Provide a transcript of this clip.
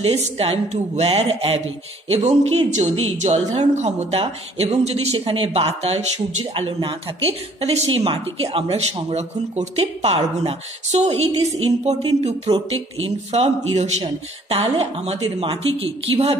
Less time to wear away. এবং কি যদি জলধারণ ক্ষমতা এবং যদি সেখানে বাতাস, সূর্যের আলো না থাকে, তাহলে সেই মাটিকে আমরা সংরক্ষণ করতে পারবো না। So it is important to protect it from erosion. তাহলে আমাদের মাটিকে কিভাবে